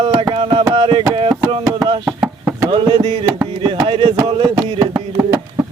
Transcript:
লাগানা বারে গ্যাপ চন্দ্র দাস, জলে ধীরে ধীরে হাইরে জলে ধীরে ধীরে।